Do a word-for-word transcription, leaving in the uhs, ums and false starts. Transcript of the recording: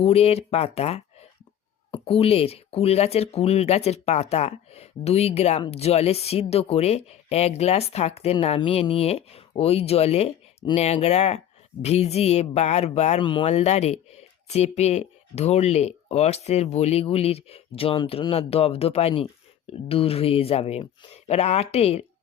গুড়ের পাতা, কুলের কুল গাছের কুল গাছের পাতা দুই গ্রাম জলে সিদ্ধ করে এক গ্লাস থাকতে নামিয়ে নিয়ে ওই জলে ন্যাকড়া ভিজিয়ে বারবার মলদ্বারে চেপে ধরলে অর্শের বলিগুলির যন্ত্রণা দপদপানি দূর হয়ে যাবে। এবার আটের।